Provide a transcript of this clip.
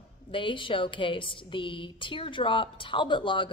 They showcased the Teardrop Talbot-Lago